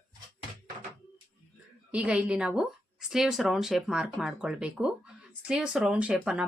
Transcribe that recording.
ಈಗ ಇಲ್ಲಿ ನಾವು sleeves round shape mark ಮಾಡ್ಕೊಳ್ಬೇಕು. Sleeves round ಶೇಪನ್ನು.